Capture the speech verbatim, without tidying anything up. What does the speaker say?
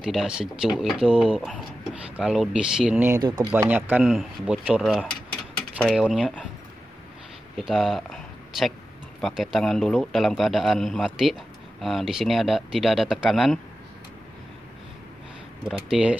Tidak sejuk itu kalau di sini itu kebanyakan bocor freonnya. Kita cek pakai tangan dulu dalam keadaan mati. Nah, di sini ada tidak ada tekanan, berarti.